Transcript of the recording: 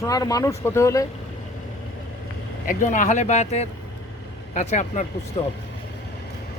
সোনার মানুষ হতে হলে একজন আহলে বায়াতের কাছে আপনার পুষতে হবে।